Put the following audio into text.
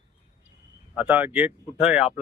आता गेट कुठं आहे आपला?